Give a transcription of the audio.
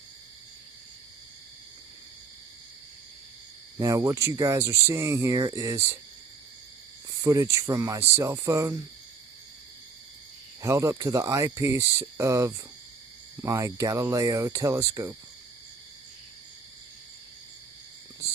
Now what you guys are seeing here is footage from my cell phone held up to the eyepiece of my Galileo telescope.